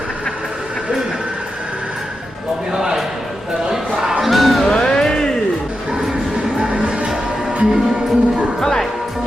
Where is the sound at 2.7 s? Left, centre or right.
Centre.